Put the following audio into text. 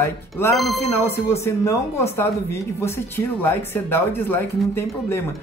Lá no final, se você não gostar do vídeo, você tira o like, você dá o dislike, não tem problema.